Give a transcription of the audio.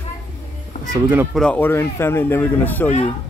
So we're going to put our order in, family, and then we're going to show you.